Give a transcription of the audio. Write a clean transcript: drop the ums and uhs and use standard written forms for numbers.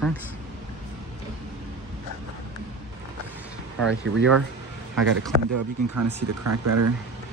Cracks. All right, here we are. I got it cleaned up. You can kind of see the crack better.